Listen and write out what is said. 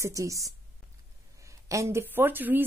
Cities. And the fourth reason.